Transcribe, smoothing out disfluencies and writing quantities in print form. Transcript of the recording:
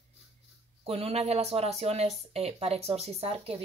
Con una de las oraciones para exorcizar que